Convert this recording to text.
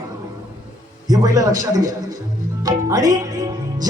हे पहिलं लक्षात घ्या. आणि.